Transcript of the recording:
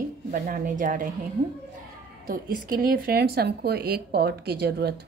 बनाने जा रही हूँ। तो इसके लिए फ्रेंड्स हमको एक पॉट की ज़रूरत।